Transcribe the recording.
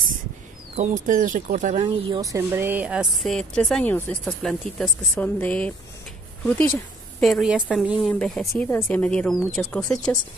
Como ustedes recordarán, yo sembré hace 3 años estas plantitas que son de frutilla, pero ya están bien envejecidas, ya me dieron muchas cosechas.